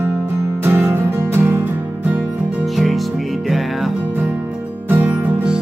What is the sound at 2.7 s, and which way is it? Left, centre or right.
Music, centre.